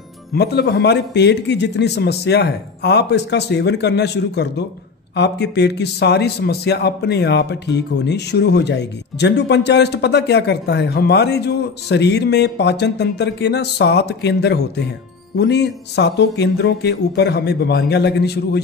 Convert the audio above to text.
मतलब हमारे पेट की जितनी समस्या है, आप इसका सेवन करना शुरू कर दो, आपके पेट की सारी समस्या अपने आप ठीक होनी शुरू हो जाएगी। झंडू पंचारिष्ट पता क्या करता है, हमारे जो शरीर में पाचन तंत्र के ना 7 केंद्र होते हैं, उन्हीं सातों केंद्रों के ऊपर हमें बीमारियां लगनी शुरू हो।